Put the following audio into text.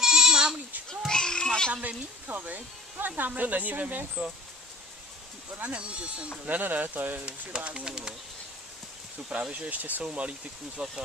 Má mlíčko? Má tam vemínko, viď? Ale tamhle To není vemínko. Ona nemůže sem dojít. Ne, to je na půl, no. Jsou právě, že ještě jsou malý ty kůzlata.